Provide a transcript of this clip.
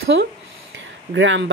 গ্রাম।